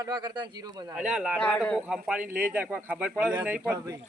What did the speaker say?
લાડવા કરતા શીરો બનાવે. અલ્યા, લાડવા તો કોક હંપાડીને લઈ જાય, કોઈ ખબર પડે નહીં પડતી.